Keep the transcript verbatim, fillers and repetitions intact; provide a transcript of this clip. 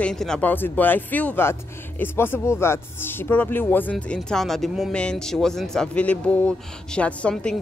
Anything about it, but I feel that it's possible that she probably wasn't in town at the moment, she wasn't available, she had something.